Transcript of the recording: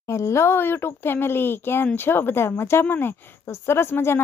Hello YouTube family, કેમ છો બધા? મજામાં ને? તો સરસ મજાના.